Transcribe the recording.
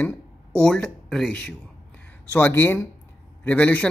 Old ratio. So again, revaluation.